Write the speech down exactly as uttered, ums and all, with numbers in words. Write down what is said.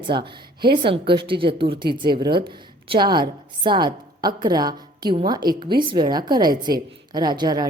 हे संकष्टी चतुर्थीचे व्रत चार, सात, अकरा किंवा एकवीस वेळा करायचे. राजा.